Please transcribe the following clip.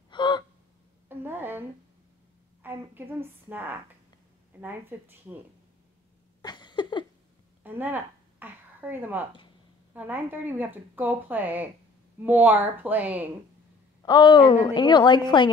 And then I give them a snack at 9:15. And then I hurry them up. Now 9:30 we have to go play more playing. And then they go Oh, and you don't like playing.